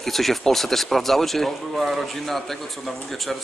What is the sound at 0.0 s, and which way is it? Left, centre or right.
Speech, centre.